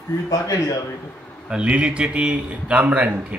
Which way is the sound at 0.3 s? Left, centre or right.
Left.